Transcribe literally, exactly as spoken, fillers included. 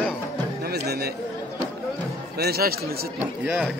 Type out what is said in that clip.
نمزنا فأنا شاشت من ست. ياك.